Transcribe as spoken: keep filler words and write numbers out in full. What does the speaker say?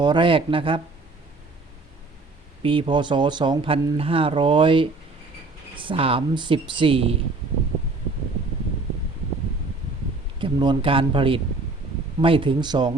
แรกนะครับ ปีพศ สองพันห้าร้อยสามสิบสี่ จำนวนการผลิต ไม่ถึงสอง